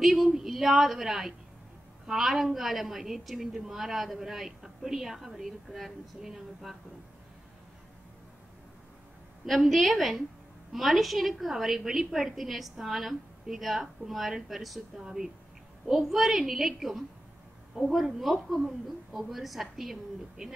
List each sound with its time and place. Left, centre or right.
0.0 s a woman's voice: centre
9.5 s a woman's voice: centre